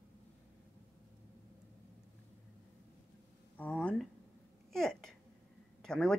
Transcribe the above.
On it. Tell me what